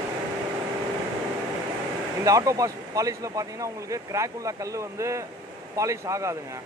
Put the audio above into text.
இந்த ஆட்டோ பாலிஷில் பார்த்தீங்கன்னா உங்களுக்கு கிராக் உள்ள கல் வந்து பாலிஷ் ஆகாதுங்க.